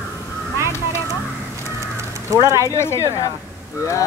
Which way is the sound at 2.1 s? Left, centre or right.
Right.